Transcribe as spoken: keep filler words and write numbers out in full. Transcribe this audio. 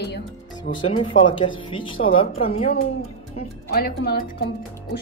Se você não me fala que é fit saudável, pra mim eu não... Olha como ela... Como o